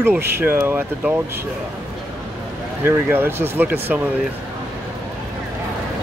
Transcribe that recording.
Noodle show at the dog show. Here we go. Let's just look at some of these.